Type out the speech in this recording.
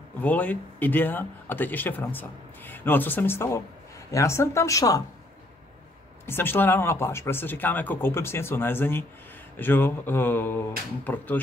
Voly, Idea a teď ještě Franca. No a co se mi stalo? Já jsem tam šla. Jsem šla ráno na pláž, protože si říkám, jako koupím si něco na jezení, že jo, protože